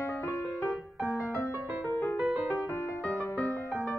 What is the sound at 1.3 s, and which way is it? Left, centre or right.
Music, left.